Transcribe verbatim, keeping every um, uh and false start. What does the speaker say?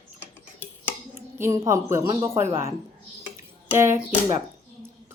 กินพร้อมเปลือกมันบ่ค่อยหวาน แต่กินแบบ